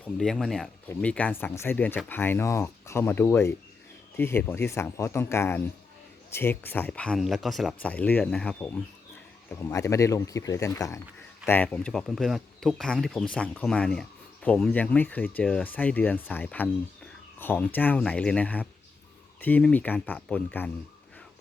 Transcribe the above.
ผมเลี้ยงมาเนี่ย ผมมีการสั่งไส้เดือนจากภายนอกเข้ามาด้วย ที่เหตุผลที่สั่งเพราะต้องการ เช็คสายพันธุ์แล้วก็สลับสายเลือดนะครับผม แต่ผมอาจจะไม่ได้ลงคลิปหรือต่างๆ แต่ผมจะบอกเพื่อนๆว่าทุกครั้งที่ผมสั่งเข้ามาเนี่ย ผมยังไม่เคยเจอไส้เดือนสายพันธุ์ของเจ้าไหนเลยนะครับ ที่ไม่มีการปะปนกัน